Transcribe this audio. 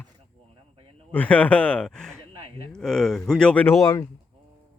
ไม่ต้องห่วงแล้วมันไปยันนู้นไปยันไหนแล้ว เออเพิ่งจะเป็นห่วง โอ้โห